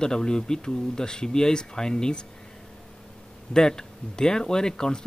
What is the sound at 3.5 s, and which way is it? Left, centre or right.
Speech, centre.